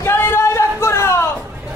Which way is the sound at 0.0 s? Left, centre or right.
Left.